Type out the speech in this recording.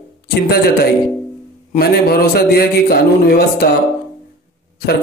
चिंता जताई। मैंने भरोसा दिया कि कानून व्यवस्था।